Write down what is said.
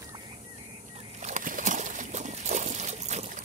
(no speech)